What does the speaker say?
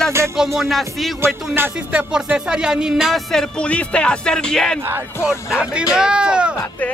De cómo nací, güey. Tú naciste por cesárea ni nacer pudiste hacer bien. Ay, ¡Último!